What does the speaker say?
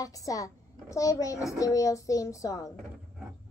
Alexa, play Rey Mysterio's theme song.